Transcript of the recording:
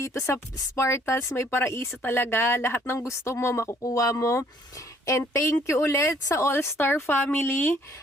Dito sa Spartans, may paraiso talaga. Lahat ng gusto mo, makukuha mo. And thank you ulit sa All-Star Family.